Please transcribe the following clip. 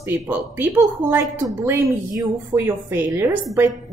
People who like to blame you for your failures, but